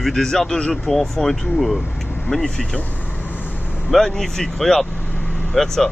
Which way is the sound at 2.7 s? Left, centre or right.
Left.